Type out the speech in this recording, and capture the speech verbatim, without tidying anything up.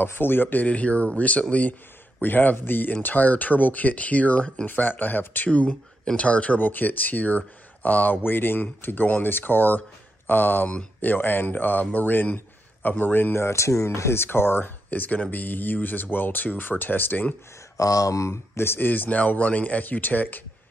Fully updated here recently. We have the entire turbo kit here. In fact, I have two entire turbo kits here uh, waiting to go on this car. Um, you know, and uh, Marin of Marin uh, Tuned, his car is gonna be used as well too for testing. Um, this is now running EcuTek.